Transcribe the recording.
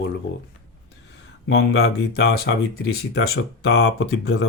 বলবো। গঙ্গা, গীতা, সাবিত্রী, সীতা, সত্যা, পতিব্রতা।